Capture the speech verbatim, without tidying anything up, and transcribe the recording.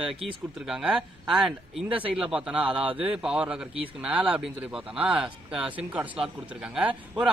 Keys கொடுத்துருக்காங்க. And இந்த சைட்ல பார்த்தோன்னா, அதாவது பவர் ராக்கர் கீஸ்க்கு மேல அப்படின்னு சொல்லி பார்த்தோன்னா sim card slot கொடுத்துருக்காங்க. ஒரு.